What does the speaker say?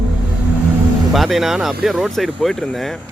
பார்த்தீங்கன்னா நான் அப்படியே ரோட் சைடு போயிட்டு இருந்தேன்.